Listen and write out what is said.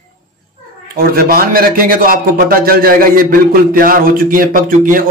और ज़बान में रखेंगे तो आपको पता चल जाएगा ये बिल्कुल तैयार हो चुकी हैं, पक चुकी हैं।